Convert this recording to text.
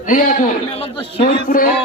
Riazul নূরপুরের।